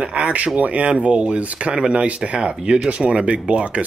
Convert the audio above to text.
An actual anvil is kind of a nice to have. You just want a big block of